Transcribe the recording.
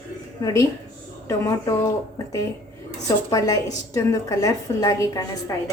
ನೋಡಿ, ಟೊಮೊಟೊ ಮತ್ತು ಸೊಪ್ಪೆಲ್ಲ ಎಷ್ಟೊಂದು ಕಲರ್ಫುಲ್ಲಾಗಿ ಕಾಣಿಸ್ತಾ ಇದೆ.